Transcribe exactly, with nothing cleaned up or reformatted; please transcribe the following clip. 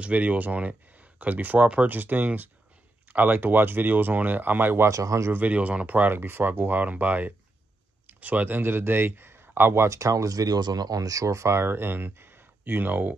Videos on it, because before I purchase things, I like to watch videos on it. I might watch a hundred videos on a product before I go out and buy it. So at the end of the day, I watch countless videos on the, on the Surefire, and, you know,